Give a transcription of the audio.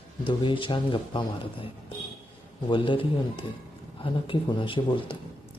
दोघेही छान गप्पा मारत आहेत. वल्लरी म्हणते, हा नक्की कुणाशी बोलतोय?